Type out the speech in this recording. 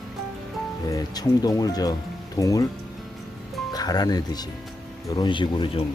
예, 청동을 동을 갈아내듯이 이런 식으로 좀.